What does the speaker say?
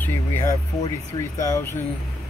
See, we have 43,000.